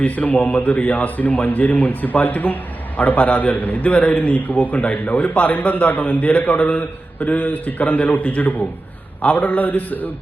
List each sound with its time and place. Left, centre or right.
0.0 s a man's voice: left
7.2 s a man's voice: left